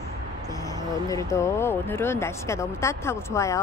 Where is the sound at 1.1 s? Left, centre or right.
Centre.